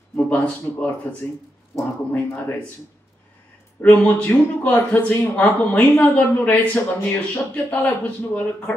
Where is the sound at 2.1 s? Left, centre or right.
Left.